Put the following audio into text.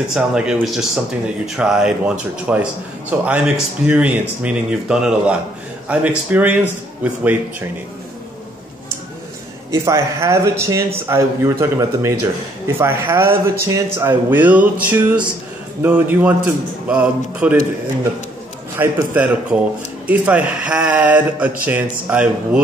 It sound like it was just something that you tried once or twice. So I'm experienced, meaning you've done it a lot. I'm experienced with weight training. If I have a chance, you were talking about the major. If I have a chance, I will choose. No, you want to put it in the hypothetical. If I had a chance, I would.